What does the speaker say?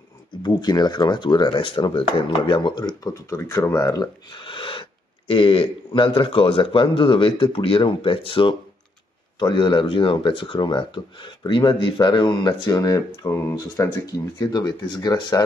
I buchi nella cromatura restano perché non abbiamo potuto ricromarla. E un'altra cosa, quando dovete pulire un pezzo, togliere la ruggine da un pezzo cromato, prima di fare un'azione con sostanze chimiche dovete sgrassare.